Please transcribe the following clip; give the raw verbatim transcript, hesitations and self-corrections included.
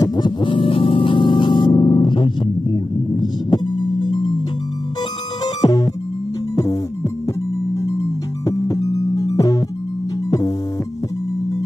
Jason Voorhees.